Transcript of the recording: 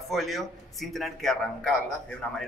Portafolio sin tener que arrancarlas de una manera.